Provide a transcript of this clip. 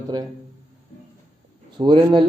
അത്രേ. സൂര്യൻ.